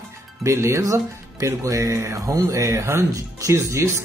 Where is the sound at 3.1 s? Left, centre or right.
Right.